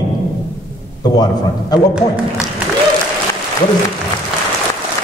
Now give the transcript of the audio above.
The waterfront? At what point? What is it?